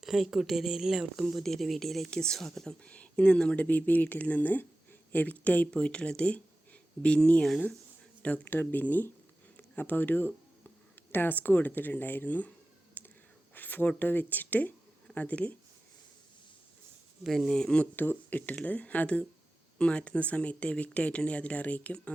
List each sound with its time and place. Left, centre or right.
0.0 s speech: centre
2.8 s speech: centre
8.4 s speech: left
13.0 s whispering: left
13.5 s speech: left
17.2 s speech: centre
17.5 s speech: centre
17.9 s speech: left